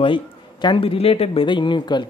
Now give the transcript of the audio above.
Y can be related by the inequality.